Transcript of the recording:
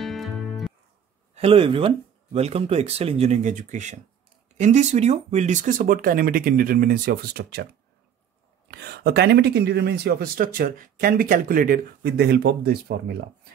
Hello everyone, welcome to Excel Engineering Education. In this video, we'll discuss about kinematic indeterminacy of a structure. A kinematic indeterminacy of a structure can be calculated with the help of this formula.